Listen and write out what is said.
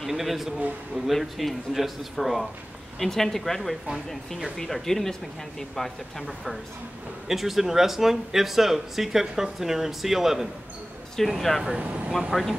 Indivisible, with liberty and justice for all. Intent to graduate forms and senior fees are due to Miss McKenzie by September 1st. Interested in wrestling? If so, see Coach Crunkleton in room C11. Student drivers, want parking